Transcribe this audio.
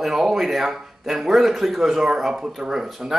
And all the way down. Then where the clecos are, I'll put the rivets. And